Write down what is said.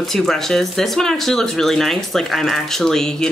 Two brushes. This one actually looks really nice. Like, I'm actually, you